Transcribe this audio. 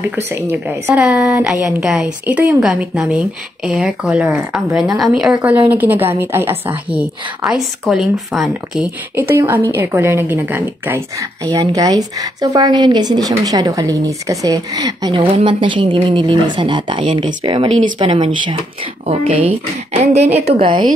Sabi ko sa inyo guys. Taran! Ayan guys, ito yung gamit naming air cooler. Ang brand ng aming air cooler na ginagamit ay Asahi Ice Cooling Fan, okay? Ito yung aming air cooler na ginagamit guys. Ayan guys. So far ngayon guys, hindi siya masyado kalinis kasi 1 month na siya hindi nilinisan ata. Ayan guys, pero malinis pa naman siya. Okay? And then ito guys,